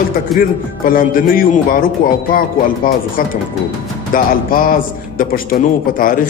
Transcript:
تقریر په لاندنیو مبارکو او پاکو الفاظو ختم کړو. دا الفاظ د پښتنو په تاریخ.